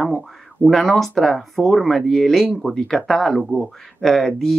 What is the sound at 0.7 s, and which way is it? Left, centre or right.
Speech, centre.